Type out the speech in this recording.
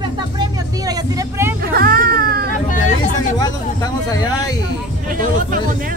Hasta premio tira, yo tiré premio. Pero me avisan, igual nos juntamos allá y con todos los poderes.